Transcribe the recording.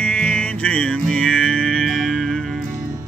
In the air.